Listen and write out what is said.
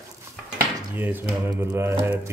ये इसमें हमें मिल रहा है।